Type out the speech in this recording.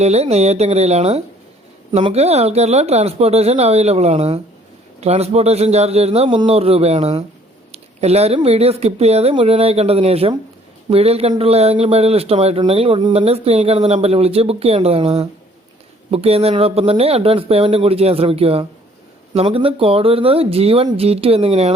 ജില്ലയിലെ നെയ്യാറ്റിൻകരയിലാണ്. നമുക്ക് ആൾ Kerala transportation available ആണ്. ട്രാൻസ്പോർട്ടേഷൻ ചാർജ് വരുന്നത് 300 രൂപയാണ്. എല്ലാവരും വീഡിയോ സ്കിപ്പ് ചെയ്യാതെ മുഴുവനായി കണ്ടതിന് ശേഷം വീഡിയോയിൽ കണ്ടിട്ടുള്ള ഏതെങ്കിലും ബേഡുകൾ ഇഷ്ടമായിട്ടുണ്ടെങ്കിൽ ഉടൻ തന്നെ സ്ക്രീനിൽ കാണുന്ന നമ്പറിൽ വിളിച്ച് ബുക്ക് ചെയ്യേണ്ടതാണ്. ബുക്ക് ചെയ്യുന്നതിനോടൊപ്പം തന്നെ അഡ്വാൻസ് പേയ്മെൻറ്റും കൂടി ചെയ്യാൻ ശ്രമിക്കുക. നമുക്കിന്ന് കോഡ് വരുന്നത് G1 G2 എന്നിങ്ങനെയാണ്.